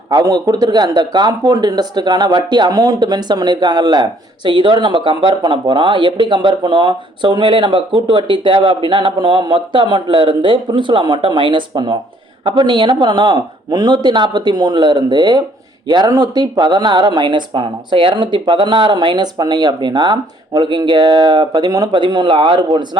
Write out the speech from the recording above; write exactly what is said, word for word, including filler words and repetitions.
அவங்க கொடுத்துருக்க அந்த காம்பவுண்ட் இன்ட்ரெஸ்ட்டுக்கான வட்டி அமௌண்ட் மென்ஷன் பண்ணியிருக்காங்கல்ல, ஸோ இதோட நம்ம கம்பேர் பண்ண போகிறோம். எப்படி கம்பேர் பண்ணுவோம்? ஸோ உண்மையிலேயே நம்ம கூட்டு வட்டி தேவை அப்படின்னா என்ன பண்ணுவோம்? மொத்த அமௌண்ட்ல இருந்து பிரின்சிபல் அமௌண்ட்டை மைனஸ் பண்ணுவோம். அப்போ நீங்கள் என்ன பண்ணணும்? முந்நூற்றி நாற்பத்தி மூணுலேருந்து இரநூத்தி பதினாறை மைனஸ் பண்ணணும். ஸோ இரநூத்தி பதினாறை மைனஸ் பண்ணீங்க அப்படின்னா உங்களுக்கு இங்கே பதிமூணு, பதிமூணில் ஆறு போணுச்சுன்னா.